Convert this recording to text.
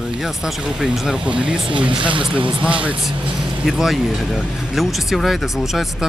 Я старший групи інженер охорони лісу, інженер-мисливознавець і два єгеря. Для участі в рейдах залучаються.